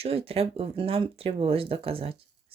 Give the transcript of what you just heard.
Що і нам требовалось доказати.